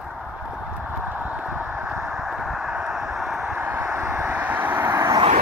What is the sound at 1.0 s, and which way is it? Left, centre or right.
Horse, right.